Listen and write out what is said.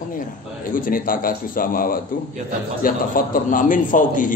Pangeran. Iku jenenge takadus samawatu yatafattarna min fauqihi.